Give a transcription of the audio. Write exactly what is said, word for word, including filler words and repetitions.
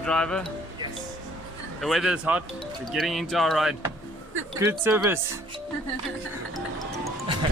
Driver? Yes. The weather is hot. We're getting into our ride. Good service.